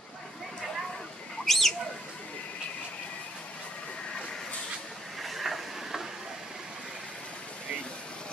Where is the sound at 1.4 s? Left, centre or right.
Centre.